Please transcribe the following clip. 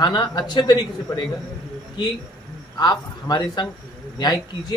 अच्छे तरीके से पड़ेगा कि आप हमारे संग न्याय कीजिए।